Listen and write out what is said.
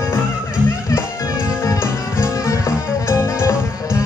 (no speech)